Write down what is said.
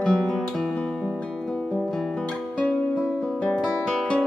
(no speech)